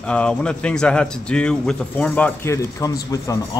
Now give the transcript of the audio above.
One of the things I had to do with the Formbot kit, it comes with an